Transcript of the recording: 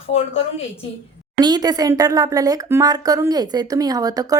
Fold करून घ्यायची आणि ते सेंटरला आपल्याला एक मार्क करून घ्यायचं आहे. तुम्ही हवं तर कट.